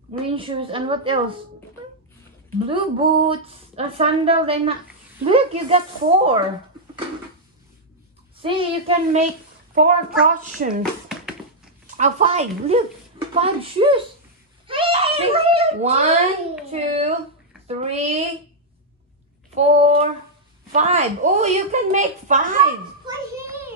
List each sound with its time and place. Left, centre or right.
0.3 s speech: centre
2.7 s speech: centre
8.4 s a woman's voice: centre
10.8 s a sound: centre
12.0 s a woman's voice: right
14.7 s a sound: centre
17.6 s a woman's voice: centre
19.5 s a woman's voice: centre
23.0 s a sound: centre